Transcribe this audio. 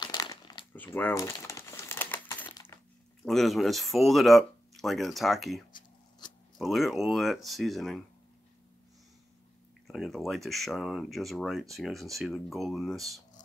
Just wow. Look at this one. It's folded up like a Taki. But look at all that seasoning. I get the light to shine on it just right so you guys can see the goldenness.